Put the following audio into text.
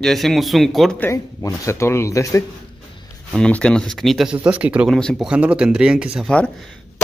Ya hicimos un corte. Bueno, o sea, todo el de este. Bueno, nomás quedan las esquinitas estas que creo que nomás empujándolo tendrían que zafar.